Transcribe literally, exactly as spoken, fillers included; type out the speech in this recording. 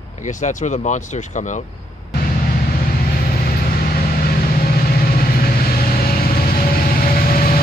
I guess that's where the monsters come out.